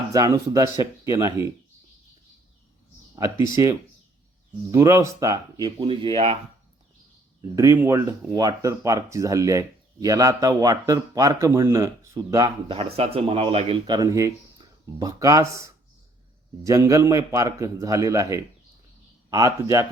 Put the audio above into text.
जाणंसुद्धा शक्य नाही. अतिशय दुरवस्था एकूण या dream world water पार्कची झालेली आहे. याला आता वॉटर पार्क म्हणणं सुद्धा धाडसाचं म्हणावं लागेल, कारण हे भकास जंगलमय पार्क झालेलं आहे. आत ज्या.